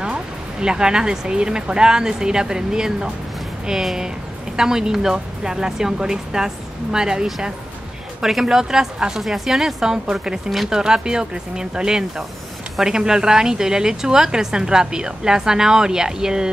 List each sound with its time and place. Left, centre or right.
0.1 s speech: right